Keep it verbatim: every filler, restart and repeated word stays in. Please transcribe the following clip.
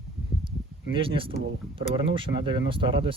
Нижній ствол, провернувши на дев'яносто градусів.